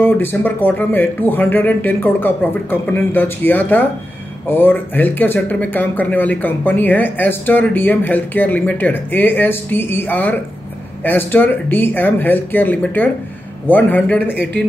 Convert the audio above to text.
दिसंबर quarter में 210 करोड़ का profit company ने दर्ज किया था और health care sector में काम करने वाली कंपनी है Aster DM health care limited, ASTER Aster DM health care limited 118।